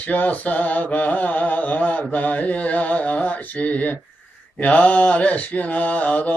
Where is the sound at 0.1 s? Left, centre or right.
Left.